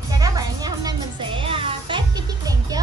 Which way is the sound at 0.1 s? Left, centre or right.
Centre.